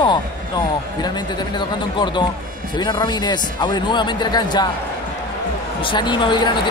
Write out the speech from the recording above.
No, finalmente termina tocando en corto. Se viene Ramírez, abre nuevamente la cancha. No se anima Belgrano.